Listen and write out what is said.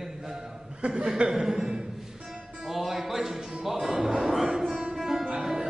Ovaj, koji ćemo kolo? Ajde.